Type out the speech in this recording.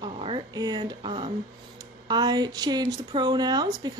And I changed the pronouns because